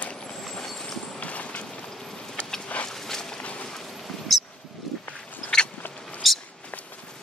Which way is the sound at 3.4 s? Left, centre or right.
Left.